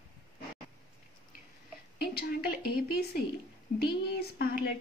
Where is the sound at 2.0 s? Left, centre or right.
Left.